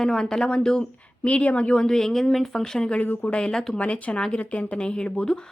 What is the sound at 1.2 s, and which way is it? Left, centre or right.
Speech, left.